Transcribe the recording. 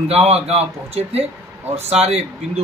गांव गांव पहुंचे थे और सारे बिंदु।